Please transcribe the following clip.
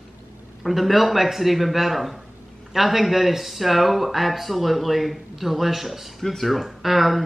The milk makes it even better. I think that is so absolutely delicious. Good cereal.